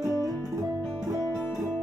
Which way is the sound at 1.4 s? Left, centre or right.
Centre.